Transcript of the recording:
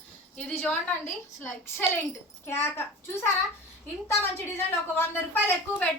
ఇది చూడండి, అసలు ఎక్సలెంట్ కేక. చూసారా, ఇంత మంచి డిజైన్ ఒక 100 రూపాయలు ఎక్కువ పెట్టి.